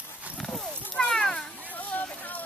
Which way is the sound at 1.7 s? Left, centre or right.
Left.